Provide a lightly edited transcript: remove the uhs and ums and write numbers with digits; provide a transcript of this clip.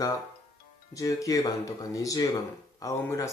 が19番とか20番、青紫。